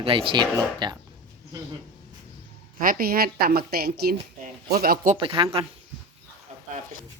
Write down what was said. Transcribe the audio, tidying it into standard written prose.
ได้เช็ดรถจ้ะ ไปให้ตำหมักแตงกิน โอ้ย ไปเอากบไปค้างก่อน เอาปลาไป